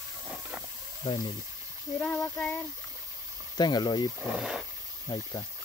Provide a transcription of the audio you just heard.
Va, Emilia. Mira, se va a caer. Téngalo ahí, pues. Ahí está.